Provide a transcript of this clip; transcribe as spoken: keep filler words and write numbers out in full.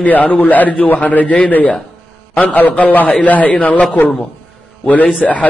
Anigu la arju, waxaan rajaynayaa, an alqa Allaha, Ilaahay inaan la kulmo, walaysa axad.